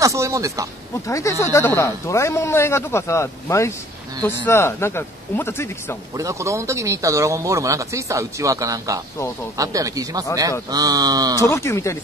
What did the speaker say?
はそういうもんですか。もう大体そう。だってほら、ドラえもんの映画とかさ、毎年さ、なんかおもちゃついてきてたもん。俺が子供の時見に行ったドラゴンボールもなんかついさ、うちわかなんかそうそうそう。あったような気しますね。あったあった。チョロ Q みたいに。